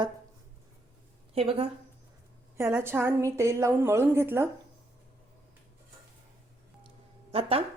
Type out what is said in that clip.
हे बघा, ह्याला छान मी तेल लावून मळून घेतलं. आता.